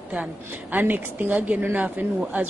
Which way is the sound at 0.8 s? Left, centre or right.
Right.